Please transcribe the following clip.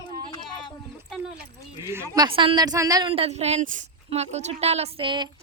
బా సందడి సందడి ఉంటుంది ఫ్రెండ్స్ మాకు చుట్టాలు వస్తే.